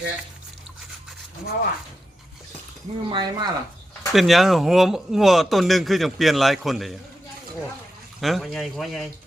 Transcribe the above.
เอามาว่ะ มือใหม่มาล่ะ เป็นหยังหัวงัวต้นหนึ่งคือจังเปลี่ยนหลายคนได้ โอ้ ฮะ หัวใหญ่ หัวใหญ่